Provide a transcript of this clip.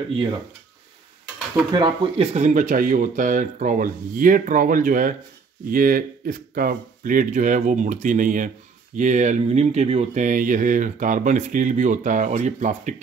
ये रहा। तो फिर आपको इस किस्म का चाहिए होता है ट्रॉवल। ये ट्रॉवल जो है ये इसका प्लेट जो है वो मुड़ती नहीं है। ये एल्यूमिनियम के भी होते हैं, ये कार्बन स्टील भी होता है और ये प्लास्टिक।